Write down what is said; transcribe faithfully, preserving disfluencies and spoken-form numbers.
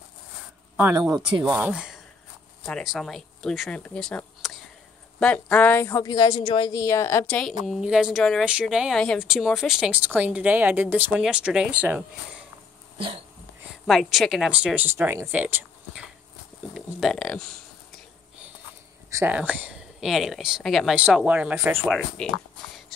on a little too long. Thought I saw my blue shrimp, I guess not. But I hope you guys enjoy the uh, update, and you guys enjoy the rest of your day. I have two more fish tanks to clean today. I did this one yesterday, so my chicken upstairs is throwing a fit. But, uh, so, anyways, I got my salt water and my fresh water to do.